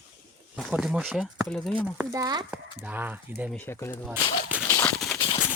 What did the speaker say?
Ну, ходимо ще, колядуємо? Да. Да, йдемо ще колядувати.